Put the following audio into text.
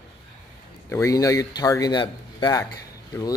That way you know you're targeting that back, your